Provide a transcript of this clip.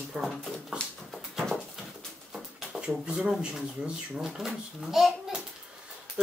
Parmak koyabilirsin. Çok güzel olmuş yalnız biraz. Şuna bakar mısın ya?